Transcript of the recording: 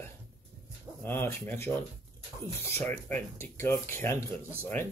Ah, ich merke schon, es scheint ein dicker Kern drin zu sein.